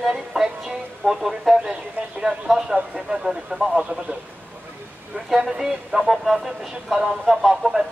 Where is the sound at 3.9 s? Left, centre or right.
Centre.